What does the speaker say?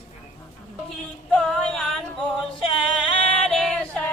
আনবো।